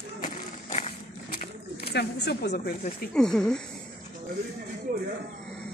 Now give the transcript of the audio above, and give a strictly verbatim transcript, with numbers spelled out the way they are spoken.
Ți-am făcut și o poză cu el, să știi. Uh-huh.